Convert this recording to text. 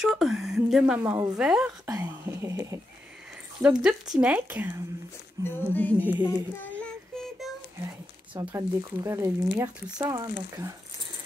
De maman au vert. Donc deux petits mecs. Ils sont en train de découvrir les lumières, tout ça. Hein, donc.